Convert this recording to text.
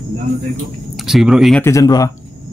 Sige bro, ingat ka dyan bro ha.